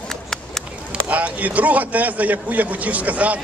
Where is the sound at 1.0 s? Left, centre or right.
Right.